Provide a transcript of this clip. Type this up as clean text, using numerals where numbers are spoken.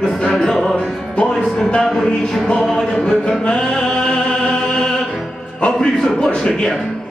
Гастролеры в поисках добычи ходят в интернет. А призов больше нет.